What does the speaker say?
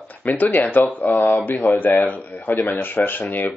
Mint tudjátok, a Beholder hagyományos versenyében